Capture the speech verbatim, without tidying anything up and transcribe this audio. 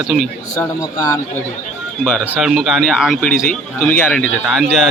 तुम्ही? सडमुख, अंगपडी. बरं, सडमुख आणि अंगपिढीची तुम्ही गॅरंटी देता आणि ज्या-